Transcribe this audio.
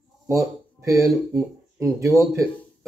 P-nin dual P.